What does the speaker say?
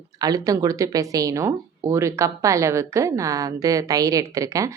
அழுத்தம் கொடுத்து பிசையணும். ஒரு கப் அளவுக்கு நான் வந்து தயிர் எடுத்திருக்கேன்.